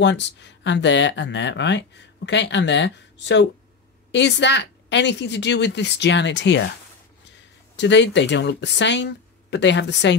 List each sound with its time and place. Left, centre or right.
0.0 s speech: left
7.7 s speech: left